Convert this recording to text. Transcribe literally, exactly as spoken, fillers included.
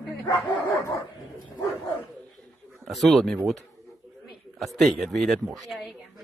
Azt tudod, mi volt? Mi? Az téged védett most. Ja, igen.